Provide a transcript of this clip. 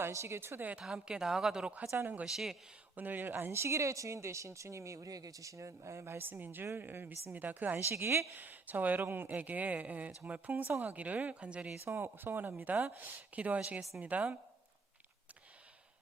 안식의 초대에 다 함께 나아가도록 하자는 것이 오늘 안식일의 주인 되신 주님이 우리에게 주시는 말씀인 줄 믿습니다. 그 안식이 저와 여러분에게 정말 풍성하기를 간절히 소원합니다. 기도하시겠습니다.